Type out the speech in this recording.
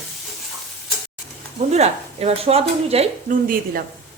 বন্ধুরা, এবার স্বাদ অনুযায়ী নুন দিয়ে দিলাম।